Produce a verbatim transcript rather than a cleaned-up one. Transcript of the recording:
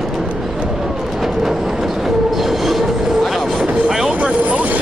I got one. I overexposed.